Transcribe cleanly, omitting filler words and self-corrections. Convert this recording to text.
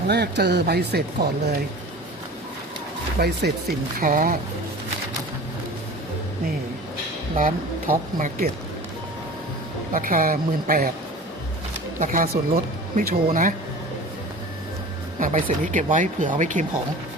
แรกเจอใบเสร็จก่อนเลย ใบเสร็จสินค้า นี่ ร้านท็อปมาร์เก็ต ราคา18,000ราคาส่วนลดไม่โชว์นะใบเสร็จนี้เก็บไว้เผื่อเอาไว้เคลมของ